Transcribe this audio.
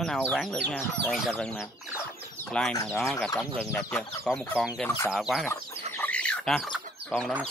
Nào bán được nha. Đây gà rừng nè, lai nè, đó, gà trống rừng đẹp chưa? Có một con kia nó sợ quá rồi ha, con đó nó.